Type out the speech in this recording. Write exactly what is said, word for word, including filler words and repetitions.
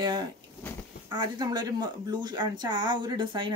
ആദ്യം നമ്മളൊരു ബ്ലൂ കാണിച്ച ആ ഒരു ഡിസൈൻ.